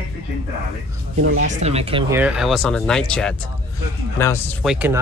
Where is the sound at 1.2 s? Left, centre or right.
Right.